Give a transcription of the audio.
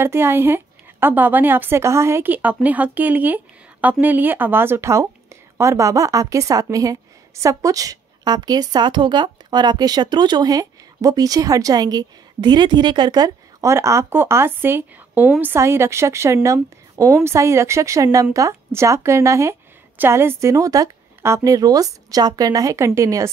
करते आए हैं। अब बाबा ने आपसे कहा है कि अपने हक के लिए, अपने लिए आवाज़ उठाओ और बाबा आपके साथ में हैं। सब कुछ आपके साथ होगा और आपके शत्रु जो हैं वो पीछे हट जाएंगे धीरे धीरे कर कर। और आपको आज से ओम साई रक्षक शरणम, ओम साई रक्षक शरणम का जाप करना है। 40 दिनों तक आपने रोज़ जाप करना है कंटिन्यूअस।